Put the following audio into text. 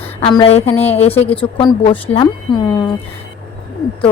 আমরা এখানে এসে কিছুক্ষণ বসলাম। তো।